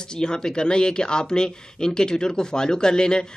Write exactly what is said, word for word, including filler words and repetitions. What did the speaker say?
यहाँ पे करना ये कि आपने इनके ट्विटर को फॉलो कर लेना है।